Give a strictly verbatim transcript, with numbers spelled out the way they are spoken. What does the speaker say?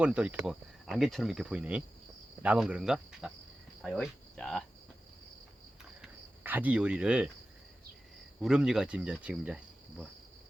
또 이렇게 뭐 안개처럼 이렇게 보이네. 나만 그런가? 자, 봐요. 자, 가지 요리를 우리 엄니가 지금 이제 지금 이제 뭐.